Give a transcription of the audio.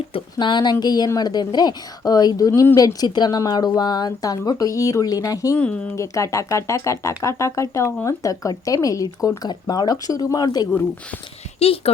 ನಾನು ಹಂಗೆ ಏನು ಮಾಡಿದೆ ಅಂದರೆ, ಇದು ನಿಂಬೆಹಣ್ಣು ಚಿತ್ರಾನ್ನ ಮಾಡುವ ಅಂತ ಅಂದ್ಬಿಟ್ಟು ಈರುಳ್ಳಿನ ಹೀಗೆ ಕಟ ಕಟ ಕಟ ಕಟ ಕಟ ಅಂತ ಕಟ್ಟೆ ಮೇಲೆ ಇಟ್ಕೊಂಡು ಕಟ್ ಮಾಡೋಕ್ಕೆ ಶುರು ಮಾಡಿದೆ ಗುರು. ಈ.